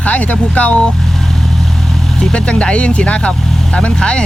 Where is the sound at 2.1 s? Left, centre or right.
Centre.